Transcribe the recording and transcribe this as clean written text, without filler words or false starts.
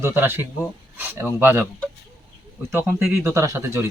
দোতারা শিখবো এবং বাজাবো। ওই তখন থেকেই দোতারার সাথে জড়িত।